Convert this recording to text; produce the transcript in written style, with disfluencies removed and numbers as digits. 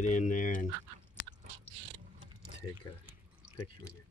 In there and take a picture.